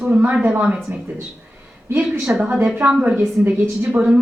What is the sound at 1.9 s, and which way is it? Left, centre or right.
Speech, right.